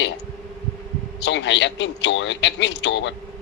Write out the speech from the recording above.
ส่งให้แอดมินโจ แอดมินโจว่า